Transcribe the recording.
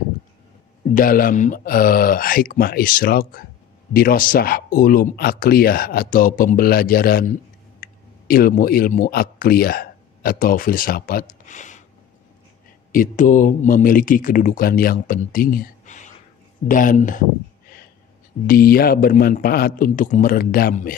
Dalam Hikmah Isyraq, dirasah ulum akliyah atau pembelajaran ilmu-ilmu akliyah atau filsafat itu memiliki kedudukan yang penting dan dia bermanfaat untuk meredam.